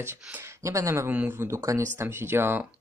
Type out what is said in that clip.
Nie będę wam mówił dokładnie, co tam się działo.